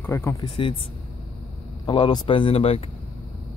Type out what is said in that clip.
Quite comfy seats, a lot of space in the back.